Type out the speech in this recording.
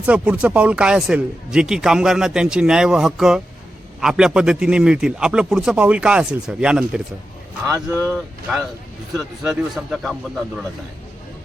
पुढचं पाऊल काय असेल, जे की कामगारांना त्यांचे न्याय व हक्क आपल्या पद्धतीने मिळतील? आपलं पुढचं पाऊल काय असेल सर यानंतरचं? आज दुसरा दिवस आमचा काम बंद आंदोलनाचा आहे.